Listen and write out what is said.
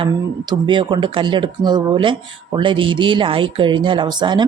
തുമ്പിയെ കൊണ്ട് കല്ലെടുക്കുന്നത് പോലെ ഉള്ള രീതിയിലായിക്കഴിഞ്ഞാൽ അവസാനം.